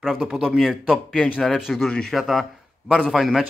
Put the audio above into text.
Prawdopodobnie top 5 najlepszych drużyn świata. Bardzo fajny mecz.